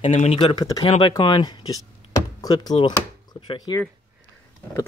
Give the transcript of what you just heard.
And then when you go to put the panel back on, just clip the little clips right here, put the